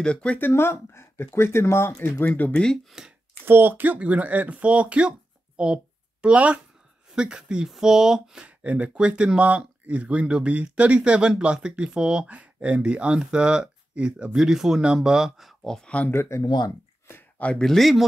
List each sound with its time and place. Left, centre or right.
0.0 s speech: left
0.4 s speech: left
2.0 s speech: left
2.5 s speech: centre
3.4 s speech: right; by 8.5 s centre
8.5 s speech: right
12.3 s speech: right
14.3 s speech: centre
15.6 s speech: centre
16.1 s speech: left
17.6 s speech: centre